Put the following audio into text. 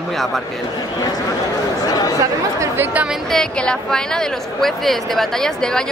Muy a la par que él. Sabemos perfectamente que la faena de los jueces de batallas de gallo.